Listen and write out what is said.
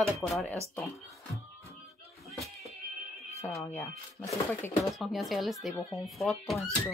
Decorar esto. So, yeah. Así fue que quedó. Ya sea les dibujó un foto en su.